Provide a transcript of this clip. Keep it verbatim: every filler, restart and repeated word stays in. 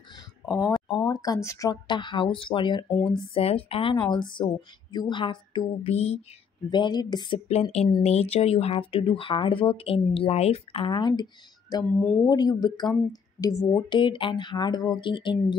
Or, or construct a house for your own self. And also you have to be very disciplined in nature. You have to do hard work in life, and the more you become devoted and hardworking in